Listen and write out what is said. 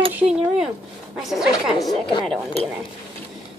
You in your room. My sister's kind of sick and I don't want to be in there.